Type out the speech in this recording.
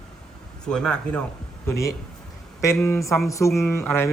สวยมากพี่น้อง ตัวนี้เป็นซัมซุงอะไร